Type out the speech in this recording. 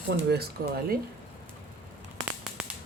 Spoon వేసుకోవాలి.